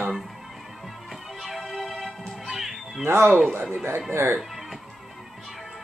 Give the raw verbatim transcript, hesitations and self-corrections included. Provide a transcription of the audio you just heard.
No, let me back there.